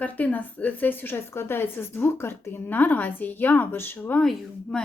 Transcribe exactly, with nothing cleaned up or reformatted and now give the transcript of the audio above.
Картина, цей сюжет складається з двох картин. Наразі я вишиваю.